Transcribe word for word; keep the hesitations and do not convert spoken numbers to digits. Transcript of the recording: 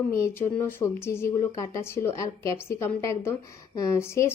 মেয়ের জন্য সবজি যেগুলো কাটা ছিল আর ক্যাপসিকামটা একদম শেষ।